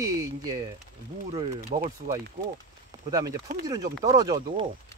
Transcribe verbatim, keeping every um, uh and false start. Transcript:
이제 무를 먹을 수가 있고, 그 다음에 이제 품질은 좀 떨어져도.